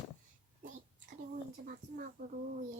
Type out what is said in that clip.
네, 그리고 이제 마지막으로.